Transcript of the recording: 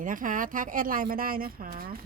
นะคะ ทัก add ไลน์มาได้นะคะ